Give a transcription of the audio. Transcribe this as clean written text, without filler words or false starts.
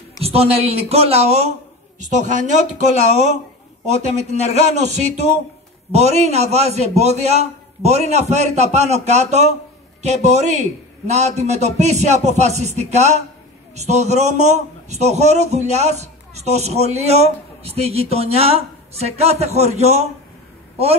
Στον ελληνικό λαό, στο χανιώτικο λαό, ότι με την οργάνωσή του μπορεί να βάζει εμπόδια, μπορεί να φέρει τα πάνω κάτω και μπορεί να αντιμετωπίσει αποφασιστικά στο δρόμο, στο χώρο δουλειάς, στο σχολείο, στη γειτονιά, σε κάθε χωριό.